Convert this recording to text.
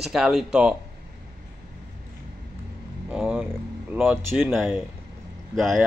Sekali tok. Oh, login ae. Gawe.